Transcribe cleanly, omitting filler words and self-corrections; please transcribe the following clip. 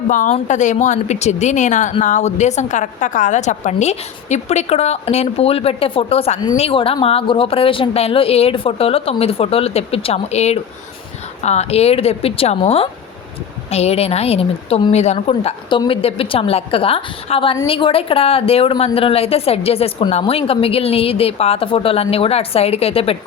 బాగుంటుందేమో అనిపించిద్ది. నేను నా ఉద్దేశం కరెక్టా కాదా చెప్పండి. ఇప్పుడు ఇక్కడ నేను పూలు పెట్టే ఫొటోస్ అన్నీ కూడా మా గృహప్రవేశం టైంలో 7 ఫోటోలు 9 ఫోటోలు తెప్పించాము. 7 తెప్పించాము. 7 8 9 అనుకుంటా, 9 తెప్పించాము లెక్కగా. అవన్నీ కూడా ఇక్కడ దేవుడి మందిరంలో అయితే సెట్ చేసేసుకున్నాము. ఇంకా మిగిలిన పాత ఫోటోలన్నీ కూడా అటు సైడ్కి అయితే పెట్టుకున్నాము.